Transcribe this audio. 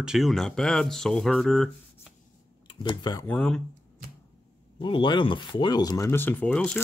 Two, not bad. Soulherder, Big Fat Worm. A little light on the foils. Am I missing foils here?